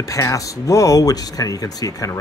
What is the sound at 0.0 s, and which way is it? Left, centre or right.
Speech, left.